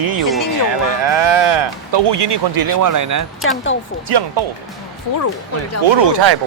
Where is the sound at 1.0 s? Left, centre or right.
Right.